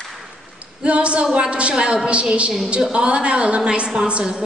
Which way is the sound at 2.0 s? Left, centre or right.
Right.